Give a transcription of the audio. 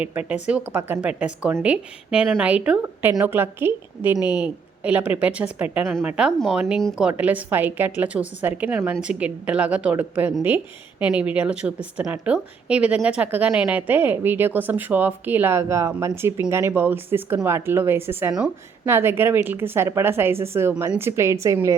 పెట్టేసి ఒక పక్కన పెట్టేసుకోండి. నేను నైట్ 10 o'clockకి దీన్ని ఇలా ప్రిపేర్ చేసి పెట్టాను అనమాట. మార్నింగ్ 4:45కి అట్లా చూసేసరికి నేను మంచి గిడ్డలాగా తోడుకుపోయి ఉంది, నేను ఈ వీడియోలో చూపిస్తున్నట్టు. ఈ విధంగా చక్కగా నేనైతే వీడియో కోసం షో ఆఫ్కి ఇలాగా మంచి పింగాణి బౌల్స్ తీసుకుని వాటిల్లో వేసేసాను. నా దగ్గర వీటికి సరిపడా సైజెస్ మంచి ప్లేట్స్ ఏం లేవు.